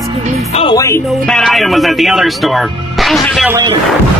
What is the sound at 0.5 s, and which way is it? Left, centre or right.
Music, left.